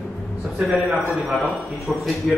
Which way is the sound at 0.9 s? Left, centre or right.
Centre.